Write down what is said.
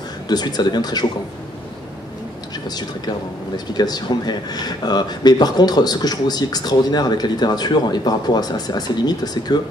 De suite, ça devient très choquant. Je ne sais pas si je suis très clair dans mon explication, mais par contre, ce que je trouve aussi extraordinaire avec la littérature et par rapport à ses limites, c'est que